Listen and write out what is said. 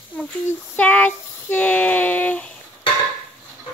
Mówi sasie.